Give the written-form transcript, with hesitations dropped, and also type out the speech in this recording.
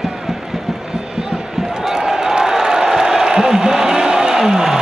Поздравляем!